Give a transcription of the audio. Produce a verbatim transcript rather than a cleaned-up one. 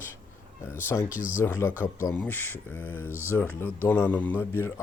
E, sanki zırhla kaplanmış, e, zırhlı, donanımlı bir.